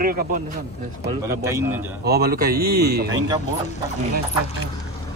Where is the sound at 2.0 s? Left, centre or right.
Right.